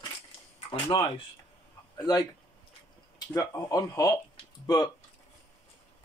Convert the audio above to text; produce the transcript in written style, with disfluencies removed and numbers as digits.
Are nice. Like, they're on hot, but.